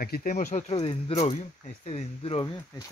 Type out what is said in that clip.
Aquí tenemos otro dendrobium. Este dendrobium, este